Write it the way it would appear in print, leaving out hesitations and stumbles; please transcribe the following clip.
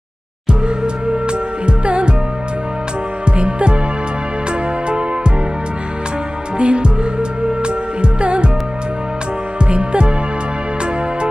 Tentando, tentando, tentando, tentando.